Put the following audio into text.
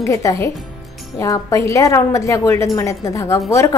घेत आहे. या पहिल्या राऊंडमधल्या गोल्डन मण्यातनं धागा वर.